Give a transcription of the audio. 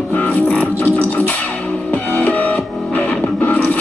(no speech)